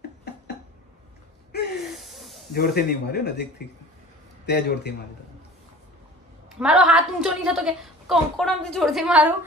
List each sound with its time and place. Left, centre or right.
1.8 s snort: centre
2.5 s a man's voice: left
6.6 s a woman's voice: centre